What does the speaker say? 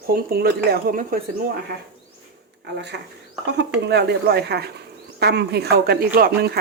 ผงปรุงรสอยู่แล้วเพราะไม่ค่อยสนัวค่ะ เอาละค่ะพอเราปรุงแล้วเรียบร้อยค่ะตำให้เข้ากันอีกรอบนึงค่ะ